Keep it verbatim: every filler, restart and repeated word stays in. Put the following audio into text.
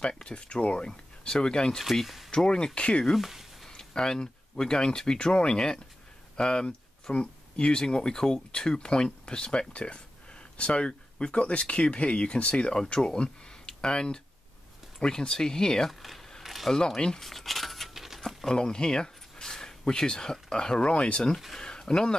Perspective drawing. So we're going to be drawing a cube, and we're going to be drawing it um, from using what we call two-point perspective. So we've got this cube here, you can see that I've drawn, and we can see here a line along here, which is a horizon, and on that